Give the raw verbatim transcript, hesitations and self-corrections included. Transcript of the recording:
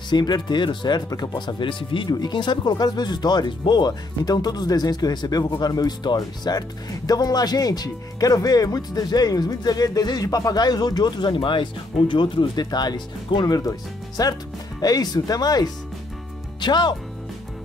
Sempre arteiro, certo? Para que eu possa ver esse vídeo e quem sabe colocar nos meus stories. Boa! Então todos os desenhos que eu receber eu vou colocar no meu stories, certo? Então vamos lá, gente! Quero ver muitos desenhos, muitos desenhos de papagaios ou de outros animais ou de outros detalhes com o número dois, certo? É isso, até mais! Tchau!